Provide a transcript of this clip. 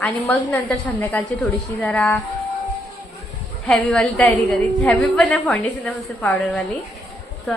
आणि मग नंतर संध्याकाळची थोडीशी जरा हेवीवाली तयारी करीन. हेवी पण नाही, फाउंडेशन मस्त पावडरवाली. सो.